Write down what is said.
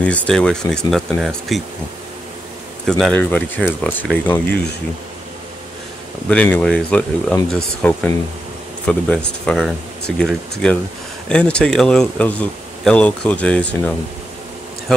Need to stay away from these nothing ass people, because not everybody cares about you. They gonna use you. But anyways, I'm just hoping for the best for her to get it together and to take LL Cool J's, you know, help.